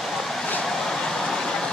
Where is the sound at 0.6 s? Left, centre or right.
Centre.